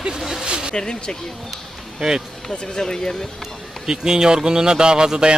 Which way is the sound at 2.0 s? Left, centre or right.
Right.